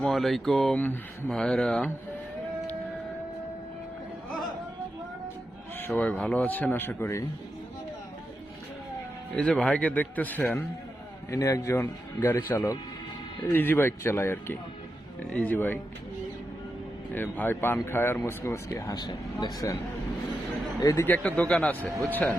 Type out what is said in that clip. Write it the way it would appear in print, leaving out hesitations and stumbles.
আলাইকুম ভাইরা, সবাই ভালো আছেন আশা করি। এই যে ভাইকে দেখতেছেন, ইনি একজন গাড়ি চালক, ইজি বাইক চালায় আর কি, ইজি বাইক। ভাই পান খায় আর মুসকে মুসকে হাসে, দেখছেন। এইদিকে একটা দোকান আছে, বুঝছেন।